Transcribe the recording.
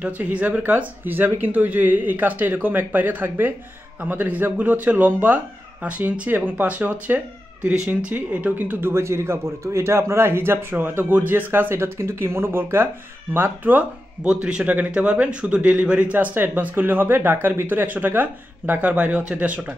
এটা হচ্ছে হিজাবের কাজ। হিজাবে কিন্তু ওই যে এই কাজটা এরকম এক পায়রে থাকবে। আমাদের হিজাবগুলো হচ্ছে লম্বা 80 ইঞ্চি এবং পাশে হচ্ছে 30 ইঞ্চি। এটাও কিন্তু দুবাই চেরি কাপড়। তো এটা আপনারা হিজাব সহ এত গর্জিয়াস কাজ, এটা কিন্তু কিমোনো বোরকা মাত্র 3200 টাকা নিতে পারবেন। শুধু ডেলিভারি চার্জটা অ্যাডভান্স করলে হবে। ঢাকার ভিতরে 100 টাকা, ঢাকার বাইরে হচ্ছে 150 টাকা।